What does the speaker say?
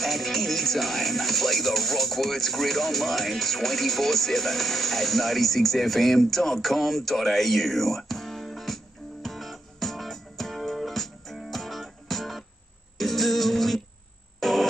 At any time, play the Rockwords Grid online 24/7 at 96fm.com.au.